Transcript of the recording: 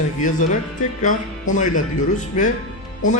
Yazarak tekrar onayla diyoruz ve.